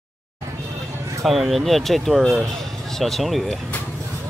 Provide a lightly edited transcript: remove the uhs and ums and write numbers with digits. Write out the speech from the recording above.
看看人家这对儿小情侣。